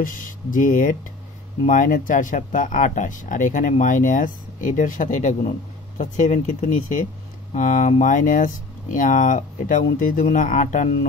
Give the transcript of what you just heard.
Z minus 4 7 28, আর এখানে minus এটার সাথে এটা গুণন, তো 7 কিন্তু নিচে মাইনাস এটা 29 দুগুণা 58।